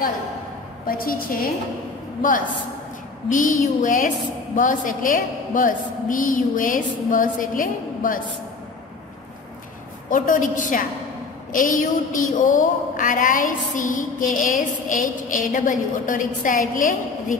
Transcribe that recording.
પછી છે બસ, BUS bus એટલે બસ, BUS bus એટલે bus. Auto rickshaw, AUTORICKSHAW, auto rickshaw એટલે.